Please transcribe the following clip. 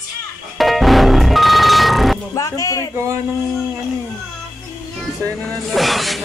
Bakit? Siyempre, gawa ng ano. Sa'yo na lang.